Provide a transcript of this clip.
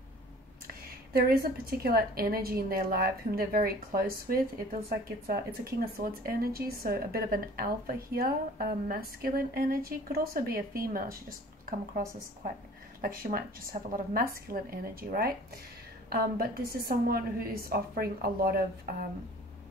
There is a particular energy in their life whom they're very close with. It feels like it's a King of Swords energy, so a bit of an alpha here, a masculine energy. Could also be a female. She just come across as quite like she might just have a lot of masculine energy, right? But this is someone who is offering a lot of